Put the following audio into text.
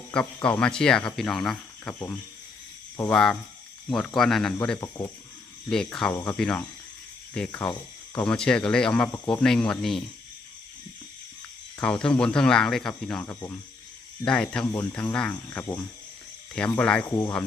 กับเก่ามาเชียร์ครับพี่น้องเนาะครับผม เพราะว่างวดก้อนนั้นบ่ได้ประกบ เลขเข่าครับพี่น้อง เลขเข่าเก่ามาเชียร์ก็เลยเอามาประกบในงวดนี้ เข่าทั้งบนทั้งล่างเลยครับพี่น้องครับผม ได้ทั้งบนทั้งล่างครับผม แถมบ่หลายคูครับ